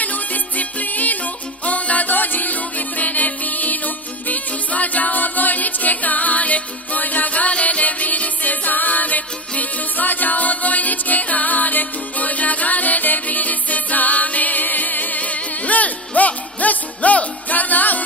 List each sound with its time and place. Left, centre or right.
0.0 s music: left